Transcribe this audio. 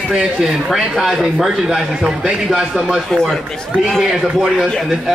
Expansion, franchising, merchandising. So thank you guys so much for being here and supporting us in this.